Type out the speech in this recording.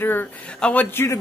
I want you to.